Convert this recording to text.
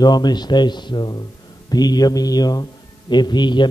A me stesso: figlio mio e figlia.